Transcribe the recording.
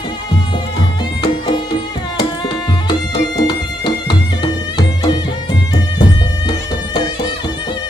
(no speech)